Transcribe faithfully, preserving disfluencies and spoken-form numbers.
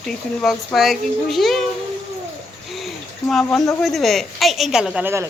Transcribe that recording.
Tiffin box পায় কি খুশি। মা বন্ধ করে দিবে। এই এই গেল গেল গেল।